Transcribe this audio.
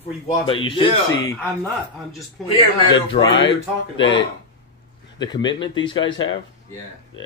Before you watch. But you should see. I'm not. I'm just pointing out the drive, the commitment these guys have. Yeah.